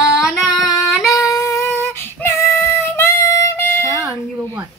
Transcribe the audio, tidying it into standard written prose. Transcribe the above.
Na na na na. And you will what?